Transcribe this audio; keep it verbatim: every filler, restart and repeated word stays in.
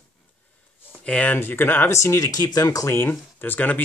And you're gonna obviously need to keep them clean. There's gonna be